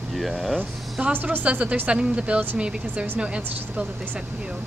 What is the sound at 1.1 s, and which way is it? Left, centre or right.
Speech, right.